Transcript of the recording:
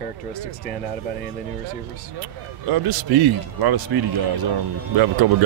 Characteristics stand out about any of the new receivers? Just speed. A lot of speedy guys. We have a couple guys.